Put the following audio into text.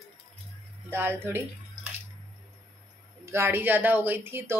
दाल थोड़ी गाढ़ी ज़्यादा हो गई थी तो।